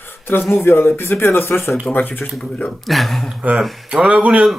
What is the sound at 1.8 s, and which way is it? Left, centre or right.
Speech, left.